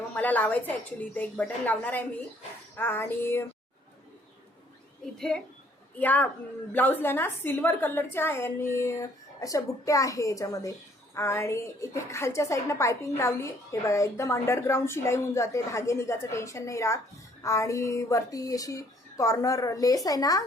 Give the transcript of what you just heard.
मला लावायचं आहे ॲक्च्युली, इथे एक बटन लावणार आहे मी. आणि इथे या ब्लाऊजला ना सिल्वर कलरच्या आणि अशा बुट्ट्या आहे याच्यामध्ये. आणि इथे खालच्या साईडनं पायपिंग लावली. हे बघा, एकदम अंडरग्राऊंड शिलाई होऊन जाते, धागे निघायचं टेन्शन नाही राहत. आणि वरती अशी कॉर्नर लेस आहे ना.